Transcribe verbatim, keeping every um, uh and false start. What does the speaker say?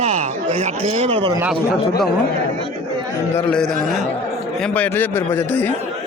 అట్లే పెడతాడు. ఒకసారి చూద్దాము ఏం ధరలు ఏ విధంగా. ఏం పా, ఎట్లా చెప్పారు పా జత ఇవి?